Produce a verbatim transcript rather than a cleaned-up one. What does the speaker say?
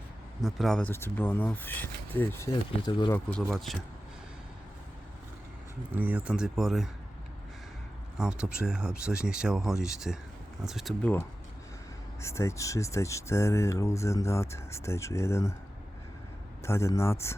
Naprawę coś tu było, no w, ty, w sierpniu tego roku, zobaczcie. I od tamtej pory auto przejechało, coś nie chciało chodzić, ty. A coś tu było. Stage three, stage four, loosen that, stage one, tighten nuts.